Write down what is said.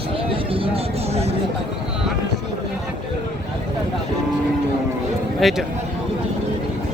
এইটা।